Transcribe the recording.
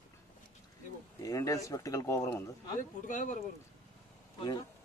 Indian spectacled cobra म्हणतात.